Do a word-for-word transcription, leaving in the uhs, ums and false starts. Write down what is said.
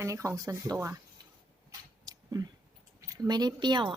อันนี้ของส่วนตัว ไม่ได้เปรี้ยว